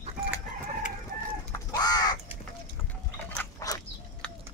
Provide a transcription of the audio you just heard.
(no speech)